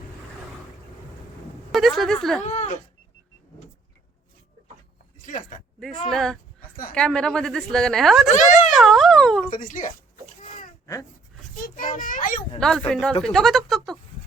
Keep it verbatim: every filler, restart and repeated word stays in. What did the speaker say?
दिसलं दिसलं. दिसली का असता? दिसलं, कॅमेरामध्ये दिसलं का नाही? हो, दिसलं दिसलं हो. असता दिसली का? डॉल्फिन, डॉल्फिन, तो तो तो तो.